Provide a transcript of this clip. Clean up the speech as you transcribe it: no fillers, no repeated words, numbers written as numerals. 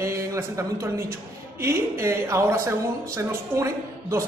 En el asentamiento El Nicho. Y ahora se nos unen dos.